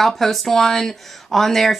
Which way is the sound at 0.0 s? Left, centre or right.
Centre.